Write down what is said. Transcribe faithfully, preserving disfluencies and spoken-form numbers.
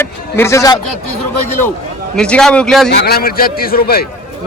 मिरच्याच्या तीस रुपये किलो. मिरची काय विकली आज? काकडा मिरच्या तीस रुपये.